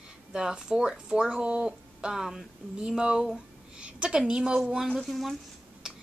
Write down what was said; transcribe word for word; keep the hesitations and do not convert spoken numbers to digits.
The four four hole um, Nemo. It's like a Nemo one looking one.